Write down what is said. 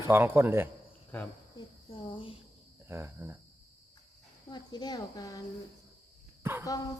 สองคนเด้ ครับ 72 เออนั่นน่ะ งวดที่แล้วการกล้อง